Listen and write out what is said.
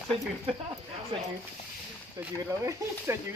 เสื้อยืด เสื้อยืด เสื้อยืดแล้วเว้ย เสื้อยืด